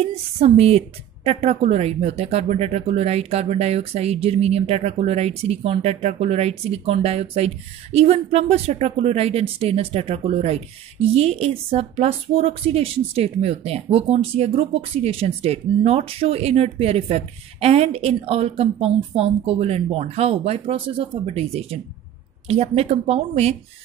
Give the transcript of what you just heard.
इन समेत टेट्राक्लोराइड में होता है, carbon tetrachloride, carbon dioxide, germanium tetrachloride, silicon tetrachloride, silicon dioxide, even plumbous tetrachloride and stannous tetrachloride, ये सब +4 ऑक्सीडेशन स्टेट में होते हैं। वो कौन सी है? Group oxidation state, not show inert pair effect and in all compound form covalent bond. How? By process of hybridization. ये अपने कंपाउंड में।